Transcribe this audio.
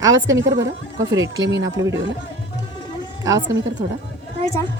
आवाज कमी कर बरं, कॉपीराईट क्लेम येईन आपल्या व्हिडिओला. आवाज कमी कर थोडा.